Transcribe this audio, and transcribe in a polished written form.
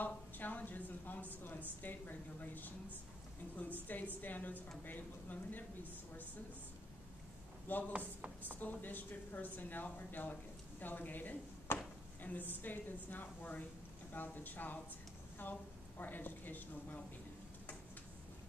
Challenges in homeschooling state regulations include state standards are made with limited resources, local school district personnel are delegated, and the state does not worry about the child's health or educational well-being.